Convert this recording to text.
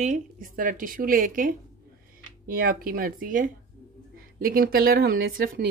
इस तरह टिश्यू लेके, ये आपकी मर्ज़ी है, लेकिन कलर हमने सिर्फ।